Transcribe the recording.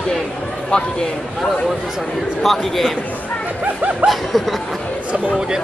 Game. Hockey game. I don't want this on YouTube. Hockey game. Someone will get.